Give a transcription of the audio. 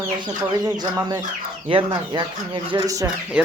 Zapomnieliśmy powiedzieć, że mamy jednak, jak nie widzieliście,